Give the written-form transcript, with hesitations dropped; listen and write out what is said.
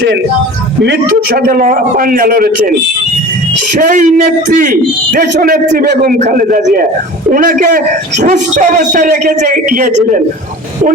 মৃত্যুর সাথে পাঞ্জা লড়েছেন। সেই নেত্রী, দেশনেত্রী বেগম খালেদা জিয়া, ওনাকে সুস্থ অবস্থায় রেখে গিয়েছিলেন।